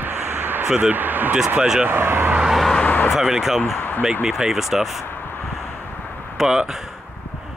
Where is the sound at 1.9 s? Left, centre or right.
Right.